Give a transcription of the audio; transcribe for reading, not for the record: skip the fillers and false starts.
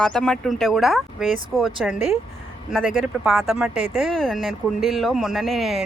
పాత మట్టి ఉంటే కూడా వేసుకోవచ్చండి. నా దగ్గర ఇప్పుడు పాత మట్టి అయితే నేను కుండీల్లో మొన్ననే.